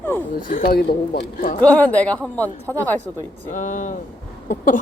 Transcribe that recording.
오늘 진상이 너무 많다. 그러면 내가 한번 찾아갈 수도 있지. 아.